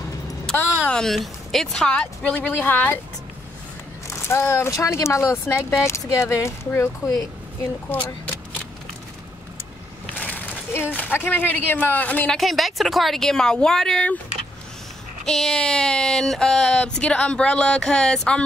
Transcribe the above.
It's hot, really, really hot. I'm trying to get my little snack bag together real quick in the car. I came out here to get my, I mean, I came back to the car to get my water and to get an umbrella because I'm